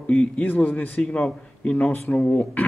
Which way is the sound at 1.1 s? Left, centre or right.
Left.